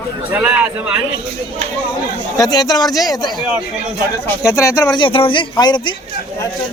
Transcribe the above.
எத்தனை வருது? எத்தனை வருது? எத்தனை வருது? 1000.